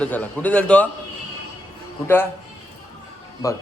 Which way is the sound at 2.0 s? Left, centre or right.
Centre.